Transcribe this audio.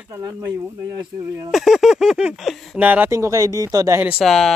Tanan may mo na yan istorya. Narating ko kayo dito dahil sa